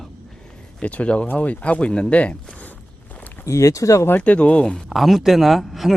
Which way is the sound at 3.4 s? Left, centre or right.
Left.